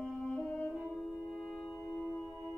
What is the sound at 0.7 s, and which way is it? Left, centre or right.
Music, centre.